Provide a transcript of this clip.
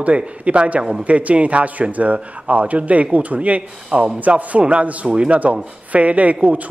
对，一般来讲，我们可以建议他选择就是类固醇，因为我们知道复乳纳是属于那种非类固醇。